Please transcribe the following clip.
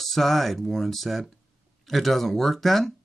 Sighed, Warren said. It doesn't work then?